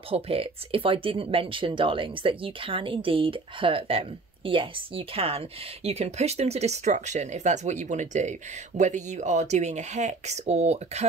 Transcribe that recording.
Poppets if I didn't mention, darlings, that you can indeed hurt them. Yes, you can. You can push them to destruction if that's what you want to do. Whether you are doing a hex or a curse.